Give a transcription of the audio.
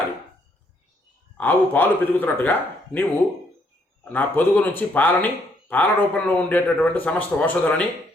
ఆవు పాలు పితుకుతున్నట్టుగా నీవు నా పొదుగు నుంచి పాలని, పాల రూపంలో ఉండేటటువంటి సమస్త ఔషధులని.